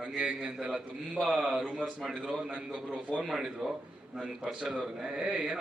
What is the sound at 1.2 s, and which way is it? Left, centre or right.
Speech, centre.